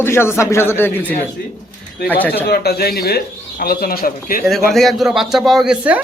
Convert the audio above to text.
25,000 26,000 টাকা কিনছিলেন। তো এই বাচ্চা জোড়াটা যাই নিবে আলোচনা সাপেক্ষে। এদের ঘর থেকে এক জোড়া বাচ্চা পাওয়া গেছে।